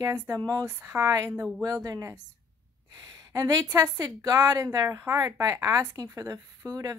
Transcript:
Against the Most High in the wilderness. And they tested God in their heart by asking for the food of